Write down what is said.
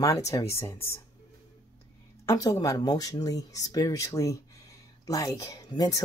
Monetary sense. I'm talking about emotionally, spiritually, like mentally.